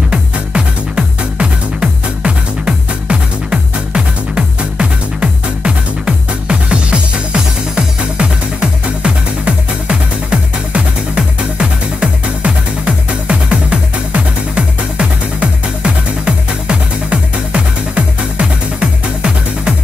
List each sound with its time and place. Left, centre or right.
0.1 s music: centre